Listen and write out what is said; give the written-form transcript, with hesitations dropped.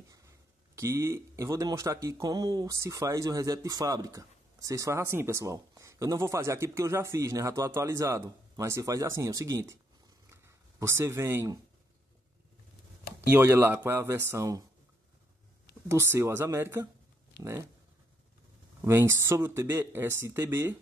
Que eu vou demonstrar aqui como se faz o reset de fábrica. Vocês fazem assim, pessoal. Eu não vou fazer aqui porque eu já fiz, né? Já estou atualizado. Mas você faz assim, é o seguinte. Você vem e olha lá qual é a versão do seu Asa América, né? Vem sobre o TB, STB.